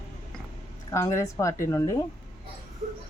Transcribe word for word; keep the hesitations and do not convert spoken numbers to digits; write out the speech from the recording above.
Congress party నుండి.